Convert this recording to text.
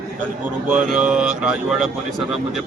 त्याचबरोबर राजवाडा परिसरामध्ये.